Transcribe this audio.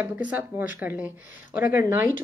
के साथ वॉश कर लें। और अगर नाइट।